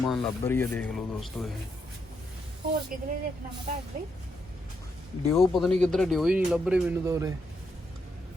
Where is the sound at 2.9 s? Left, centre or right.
Right.